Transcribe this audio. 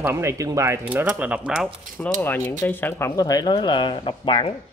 Phẩm này trưng bày thì nó rất là độc đáo, nó là những cái sản phẩm có thể nói là độc bản.